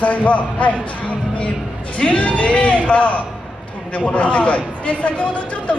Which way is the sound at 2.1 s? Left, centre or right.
Left.